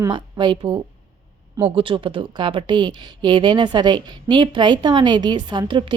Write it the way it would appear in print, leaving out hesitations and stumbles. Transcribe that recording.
వైపు మొగ్గు చూపదు. కాబట్టి ఏదైనా సరే నీ ప్రయత్నం అనేది సంతృప్తి.